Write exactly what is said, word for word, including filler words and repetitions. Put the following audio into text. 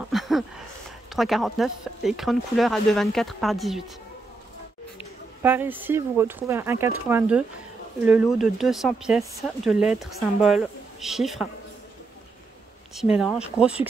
trois quarante-neuf, les crayons de couleur à deux vingt-quatre par dix-huit. Par ici, vous retrouvez un quatre-vingt-deux, le lot de deux cents pièces de lettres, symboles, chiffres. Petit mélange, gros succès.